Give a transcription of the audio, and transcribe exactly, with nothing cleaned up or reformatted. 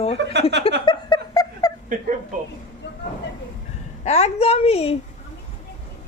একদমই।